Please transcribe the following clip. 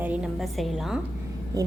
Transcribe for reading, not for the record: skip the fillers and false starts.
நம்ம செய்யலாம்.